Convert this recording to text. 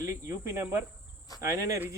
UP number, ఆయననే.